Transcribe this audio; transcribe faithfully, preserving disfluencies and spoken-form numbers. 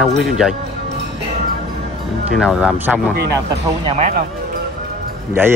Quý chú anh chị. Khi nào làm xong rồi. Khi nào tịch thu nhà mát không? Vậy.